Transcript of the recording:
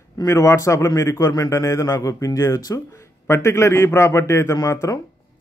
మీరు వాట్సాప్లో మీ రిక్వైర్మెంట్ అనేది నాకు పిన్ చేయొచ్చు. పర్టికులర్ ఈ ప్రాపర్టీ అయితే మాత్రం.